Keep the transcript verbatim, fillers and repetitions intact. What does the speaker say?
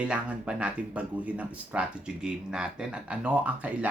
Kailangan ba natin baguhin ang strategy game natin at ano ang kailangan?